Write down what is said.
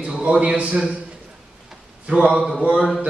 To audiences throughout the world.